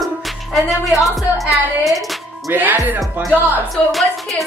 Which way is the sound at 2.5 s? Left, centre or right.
Right.